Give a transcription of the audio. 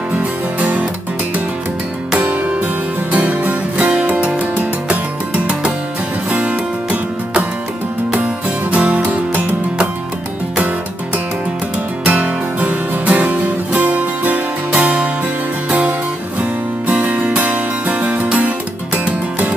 (no speech)